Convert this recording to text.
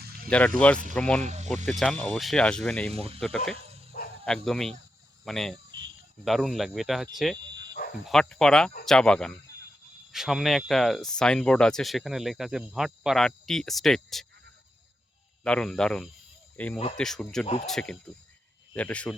যারা ডুয়ার্স ভ্রমণ করতে চান অবশ্যই আসবেন এই মুহূর্তটাতে, একদমই মানে দারুণ লাগবে। এটা হচ্ছে ভাটপাড়া চা বাগান। সামনে একটা সাইনবোর্ড আছে, সেখানে লেখা আছে ভাটপাড়া টি এস্টেট। দারুণ দারুণ। এই মুহূর্তে সূর্য ডুবছে কিন্তু, এটা সূর্য।